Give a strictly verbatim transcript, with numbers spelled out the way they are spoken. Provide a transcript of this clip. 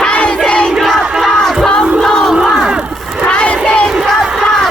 잘생겼다 정동원, 잘생겼다.